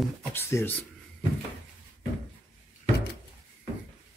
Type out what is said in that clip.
Upstairs.